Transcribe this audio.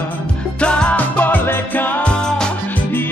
Tak bolehkah.